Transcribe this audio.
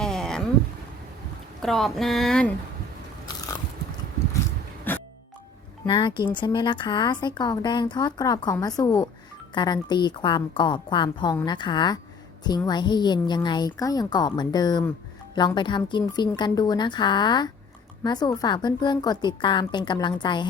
ม กรอบนาน น่ากินใช่ไหมล่ะคะไส้กรอกแดงทอดกรอบของมะสุการันตีความกรอบความพองนะคะ ทิ้งไว้ให้เย็นยังไงก็ยังกรอบเหมือนเดิม ลองไปทำกินฟินกันดูนะคะ มาสู่ฝากเพื่อนๆกดติดตามเป็นกำลังใจ